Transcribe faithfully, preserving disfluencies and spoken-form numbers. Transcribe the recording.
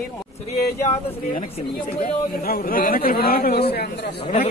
శ్రీజాత Shri.